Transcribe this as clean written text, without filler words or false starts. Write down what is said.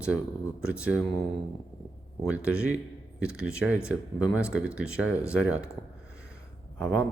Це при цьому вольтажі відключається, БМС відключає зарядку. А вам